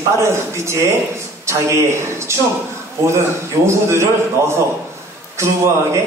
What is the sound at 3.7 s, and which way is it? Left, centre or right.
Speech, right.